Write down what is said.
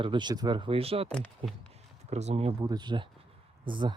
Середу, четвер виїжджати. І, так розумію, будуть вже з.